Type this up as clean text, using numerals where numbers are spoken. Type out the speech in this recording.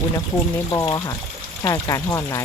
อุณหภูมิในบ่อค่ะ ถ้าอากาศร้อนหลาย